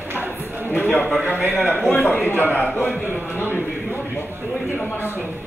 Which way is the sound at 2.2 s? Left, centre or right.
Left.